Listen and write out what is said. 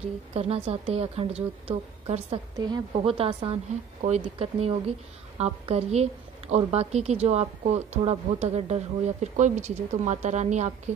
करना चाहते हैं अखंड जोत तो कर सकते हैं, बहुत आसान है, कोई दिक्कत नहीं होगी, आप करिए। और बाकी की जो आपको थोड़ा बहुत अगर डर हो या फिर कोई भी चीज़ हो तो माता रानी आपके।